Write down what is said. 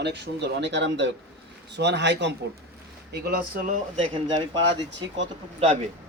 অনেক সুন্দর, অনেক আরামদায়ক Schwann high comfort. এগুলো হচ্ছে হলো দেখেন যে আমি পাড়া দিচ্ছি কতটুকু ডাবে।